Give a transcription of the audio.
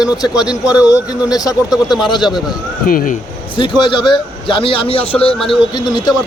হচ্ছে কয়দিন পরে ও কিন্তু নেশা করতে করতে মারা যাবে ভাই, হুম হুম সিক হয়ে যাবে। যে আমি আমি আসলে মানে ও কিন্তু নিতে পারত।